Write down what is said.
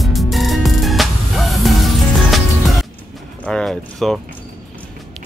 Alright, so.